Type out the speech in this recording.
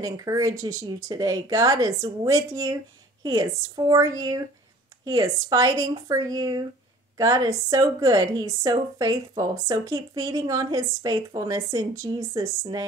Encourages you today. God is with you. He is for you. He is fighting for you. God is so good. He's so faithful. So keep feeding on his faithfulness in Jesus' name.